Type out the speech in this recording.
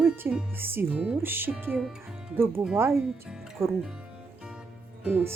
Потім із всіх горщиків добувають ікру. Ось.